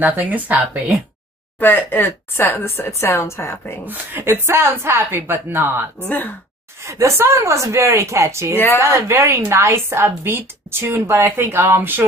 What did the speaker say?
Nothing is happy. But it sounds happy. It sounds happy, but not. The song was very catchy. It's got a very nice upbeat tune, but I think I'm sure.